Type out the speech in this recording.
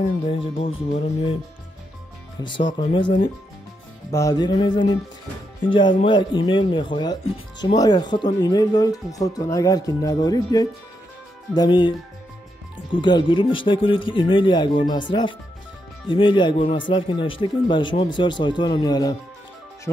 در اینجا باز دوباره میایم الصاق رو می‌زنیم، بعدی رو می‌زنیم. اینجا از ما یک ایمیل می‌خواید. شما اگر خودتون ایمیل دارید خودتون، اگر که ندارید بیاید دمی Google Chrome نوشته کنید که ایمیل یک بار مصرف. ایمیل یک بار مصرف که نوشته کنید، برای شما بسیار سایت ها رو میاره.